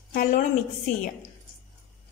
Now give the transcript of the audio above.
നല്ലോണം മിക്സ് ചെയ്യുക.